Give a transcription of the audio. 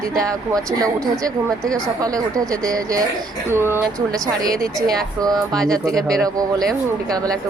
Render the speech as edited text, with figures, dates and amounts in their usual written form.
দিদা ঘুমাচ্ছিল, উঠেছে ঘুমের থেকে সকালে উঠেছে, দিয়ে যে চুলটা ছাড়িয়ে দিচ্ছি, একটু বাজার দিকে বেরোবো বলে, বিকালবেলা একটু।